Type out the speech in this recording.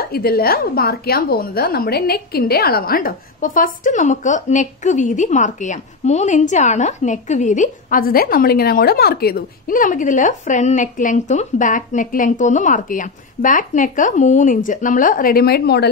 ഇതിൽ മാർക്ക് ചെയ്യാൻ പോകുന്നത് നമ്മുടെ നെക്കിന്റെ അളവാണ് കേട്ടോ. അപ്പൊ ഫസ്റ്റ് നമുക്ക് നെക്ക് വീതി മാർക്ക് ചെയ്യാം. 3 ഇഞ്ചാണ് നെക്ക് വീതി. അത് നമ്മളിങ്ങനെ അങ്ങോട്ട് മാർക്ക് ചെയ്തു. ഇനി നമുക്കിതിൽ ഫ്രണ്ട് നെക്ക് ലെങ്ത്തും ബാക്ക് നെക്ക് ലെങ്ത്തും ഒന്ന് മാർക്ക് ചെയ്യാം. Back neck 3 inch നമ്മൾ റെഡിമെയ്ഡ് മോഡൽ.